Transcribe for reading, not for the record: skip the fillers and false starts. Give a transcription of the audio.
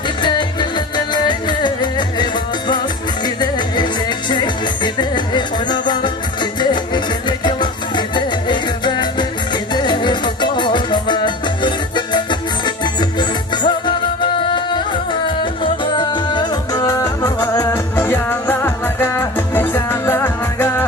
Bas bas gide çek çek gide oyna bana gide kele kele gide göbekli gide fotoğraflar. Aman aman aman aman aman yandanaga yandanaga.